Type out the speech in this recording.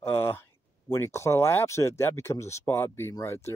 When you collapse it, that becomes a spot beam right there.